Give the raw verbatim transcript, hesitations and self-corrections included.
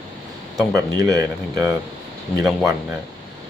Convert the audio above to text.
ต้องแบบนี้เลยนะถึงจะมีรางวัลนะ